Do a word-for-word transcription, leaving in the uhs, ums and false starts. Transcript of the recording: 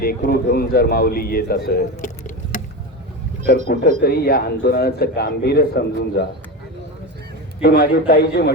लेकरू घेऊन जर माऊली येत असेल तर कुठंतरी या आंदोलनाचं गांभीर्य समजून जा. की माझी ताई जे.